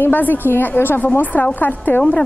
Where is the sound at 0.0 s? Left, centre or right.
Left.